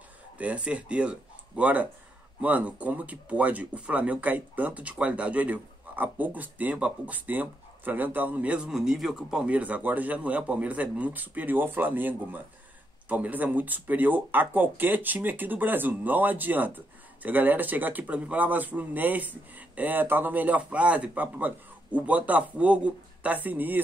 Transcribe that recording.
Tenha certeza. Agora, mano, como que pode o Flamengo cair tanto de qualidade? Olha, há poucos tempos, o Flamengo tava no mesmo nível que o Palmeiras. Agora já não é, o Palmeiras é muito superior ao Flamengo, mano. O Palmeiras é muito superior a qualquer time aqui do Brasil. Não adianta. Se a galera chegar aqui pra mim e falar, mas o Fluminense tá na melhor fase, pá, pá, pá. O Botafogo tá sinistro.